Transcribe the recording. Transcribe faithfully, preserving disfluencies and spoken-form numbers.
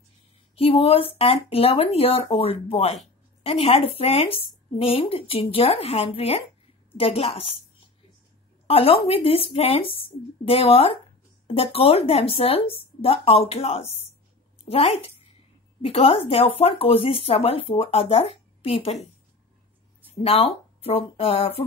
He was an eleven-year-old boy and had friends named Ginger, Henry and Douglas. Along with his friends, they were they called themselves the Outlaws, right? Because they often causes trouble for other people. Now, from, uh, from